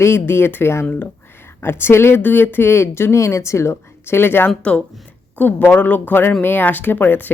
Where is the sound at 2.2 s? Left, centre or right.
Left.